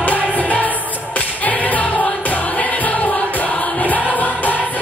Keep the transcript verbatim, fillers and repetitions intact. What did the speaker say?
Bites the dust. And another one gone, and another one gone, another one bites.